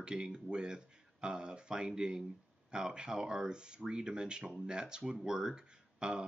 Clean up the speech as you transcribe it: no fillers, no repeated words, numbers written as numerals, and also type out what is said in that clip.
Working with finding out how our three-dimensional nets would work.